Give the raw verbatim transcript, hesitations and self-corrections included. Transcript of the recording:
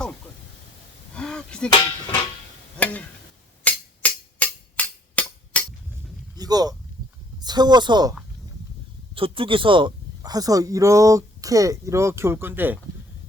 올 거야. 아, 기생기. 에이. 이거 세워서 저쪽에서 해서 이렇게 이렇게 올 건데.